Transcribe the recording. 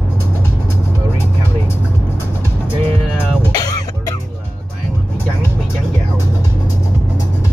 Marin County. Cái quận Marin là toàn là Mỹ trắng giàu.